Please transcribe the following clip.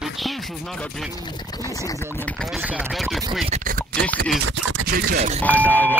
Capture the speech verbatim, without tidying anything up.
This is not a queen. This is an imposter. This is not a queen. This is Peter.